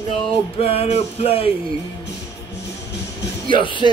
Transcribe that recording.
No better place. You